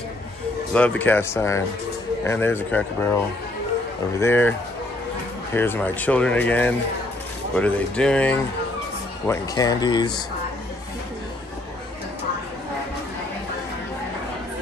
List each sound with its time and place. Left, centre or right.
0.7 s speech: centre
4.2 s speech: centre